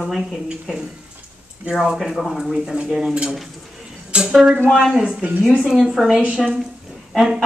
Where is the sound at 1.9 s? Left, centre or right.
Centre.